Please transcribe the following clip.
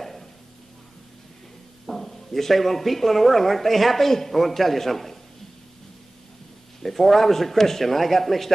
You say, well, people in the world, aren't they happy? I want to tell you something. Before I was a Christian, I got mixed